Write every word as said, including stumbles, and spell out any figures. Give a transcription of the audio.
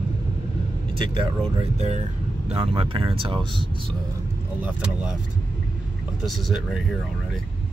You take that road right there down to my parents' house. It's uh, a left and a left. But this is it right here already.